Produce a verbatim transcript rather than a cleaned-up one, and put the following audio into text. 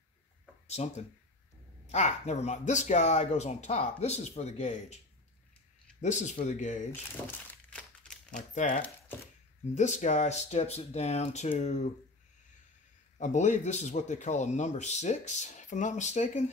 Something. Ah, never mind. This guy goes on top. This is for the gauge. This is for the gauge. Like that. And this guy steps it down to, I believe this is what they call a number six, if I'm not mistaken.